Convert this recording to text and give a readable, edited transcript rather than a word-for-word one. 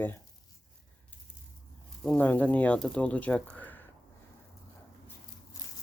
Bunların da niyadı dolacak.